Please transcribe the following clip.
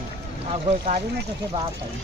और गोइकारी में तो बात है।